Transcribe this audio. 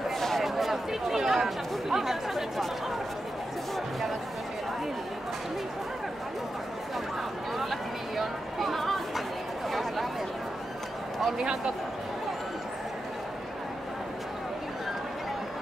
Kyllä, niin on. Mä ajattelin. Kyllä. On ihan totta.